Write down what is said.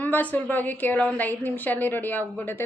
ತುಂಬ ಸುಲಭವಾಗಿ ಕೇವಲ ಒಂದು 5 ನಿಮಿಷದಲ್ಲಿ ರೆಡಿ ಆಗಿಬಿಡುತ್ತೆ.